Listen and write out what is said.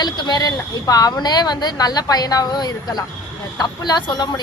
மேல இப்ப அவனே வந்து நல்ல பையனாவும் இருக்கலாம், தப்புலாம் சொல்ல முடியாது.